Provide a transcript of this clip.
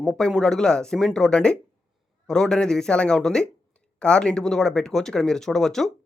33 అడుగుల cement road అండి. Road అనేది విశాలంగా ఉంటుంది. కార్లు ఇంటి ముందు కూడా పెట్టుకోవచ్చు. ఇక్కడ మీరు చూడవచ్చు.